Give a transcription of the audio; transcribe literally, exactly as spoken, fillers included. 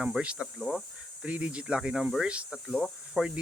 Numbers, tatlo. three-digit lucky numbers, tatlo. four.